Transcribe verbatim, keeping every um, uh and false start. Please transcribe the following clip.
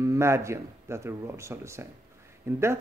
Imagine that the rods are the same. In that